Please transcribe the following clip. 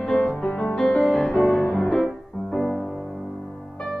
(no speech)